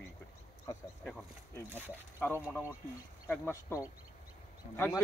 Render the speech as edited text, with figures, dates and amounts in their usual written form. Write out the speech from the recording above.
করি। আচ্ছা আচ্ছা। এখন এই আচ্ছা। আরো মোটামুটি এক মাস তো থাকবে।